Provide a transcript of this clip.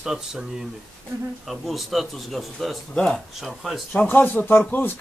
Статуса не имеет. А был статус государства. Да. Шамхальство. Шамхальство Тарковское.